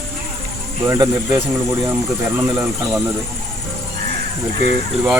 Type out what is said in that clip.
വേണ്ട നിർദ്ദേശങ്ങളും കൂടി നമുക്ക് തരണം എന്നുള്ള നിലക്കാണ് വന്നത്. ഇവർക്ക് ഒരുപാട്.